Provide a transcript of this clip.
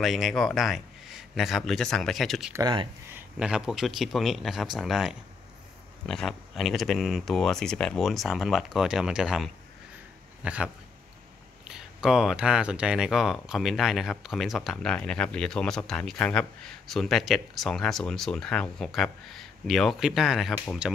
อะไรยังไงก็ได้ นะครับ หรือจะสั่งไปแค่ชุด kit ก็ได้ นะครับ พวกชุด kit พวกนี้นะครับ สั่งได้ นะครับ อันนี้ก็จะเป็นตัว 48 โวลต์ 3,000 วัตต์ก็จะกำลังจะทำ นะครับ ก็ถ้าสนใจในก็คอมเมนต์ได้นะครับ คอมเมนต์สอบถามได้นะครับ หรือจะโทรมาสอบถามอีกครั้งครับ 0872500566 ครับ เดี๋ยวคลิปหน้านะครับ ผมจะ